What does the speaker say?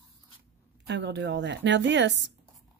I'm going to do all that. Now this,